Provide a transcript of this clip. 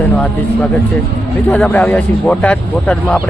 હાર્દિક સ્વાગત છે. મિત્રો, આજે આપણે આવ્યા છીએ બોટાદ. બોટાદમાં આપણે.